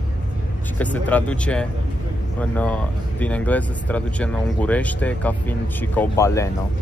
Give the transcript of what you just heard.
Și că se traduce din engleză se traduce în ungurește ca fiind și ca o balenă.